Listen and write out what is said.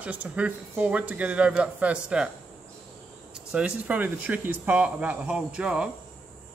Just to hoof it forward to get it over that first step. So this is probably the trickiest part about the whole job.